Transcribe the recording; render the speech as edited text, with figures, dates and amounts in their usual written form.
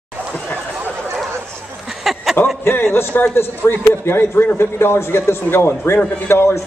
Okay, let's start this at $350. I need $350 to get this one going. $350.